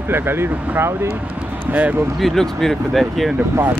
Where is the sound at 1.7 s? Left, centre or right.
Right.